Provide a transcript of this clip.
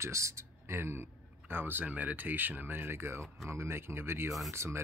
I was in meditation a minute ago. I'm gonna be making a video on some